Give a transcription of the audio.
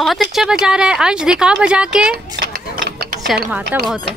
बहुत अच्छा बजा रहा है अंश, दिखाओ बजा के। शर्माता बहुत है।